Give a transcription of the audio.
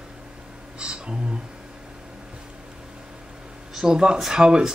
So that's how it's